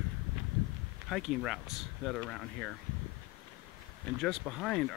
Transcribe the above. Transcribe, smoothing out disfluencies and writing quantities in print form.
Hiking routes that are around here. And just behind